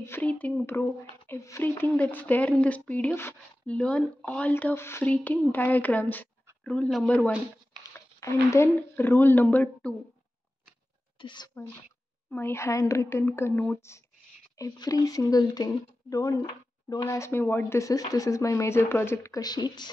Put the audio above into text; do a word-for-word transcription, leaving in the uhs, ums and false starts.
Everything, bro, everything that's there in this P D F, learn all the freaking diagrams. Rule number one. And then rule number two, this one, my handwritten notes, every single thing. Don't don't ask me what this is. This is my major project sheets.